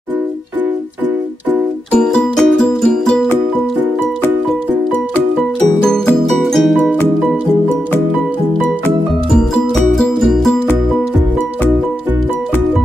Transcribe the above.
(no speech)